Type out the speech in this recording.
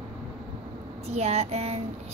Yeah, and